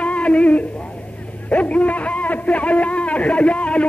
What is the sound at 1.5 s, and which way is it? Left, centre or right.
A man's voice, left.